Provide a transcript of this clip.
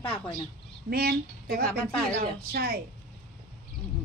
ป้าคอยนะ แมนแต่ว่าเป็นที่เราใช่